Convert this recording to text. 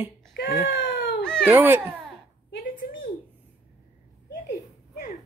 Go! Throw it. Hand it to me. Hand it. Yeah.